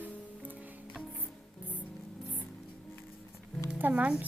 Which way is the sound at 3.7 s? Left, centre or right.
Right.